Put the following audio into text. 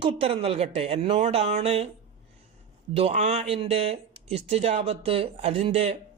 ഉത്തരം നൽകട്ടെ. എന്നോടാണ് ദുആഇന്റെ ഇസ്തിജാബത്ത്, അതിന്റെ